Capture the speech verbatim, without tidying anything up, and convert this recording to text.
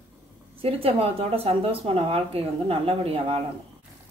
சிரித்த முகத்தோட சந்தோஷமான வாழ்க்கை வந்து நல்லபடியாக வாழணும்.